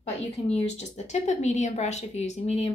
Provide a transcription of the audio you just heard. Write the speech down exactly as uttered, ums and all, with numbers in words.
But you can use just the tip of medium brush if you're using medium.